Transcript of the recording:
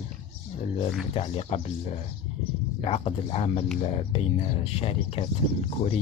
المتعلقة بالعقد العمل بين الشركات الكورية.